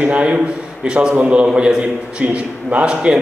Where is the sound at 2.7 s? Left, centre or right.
Centre.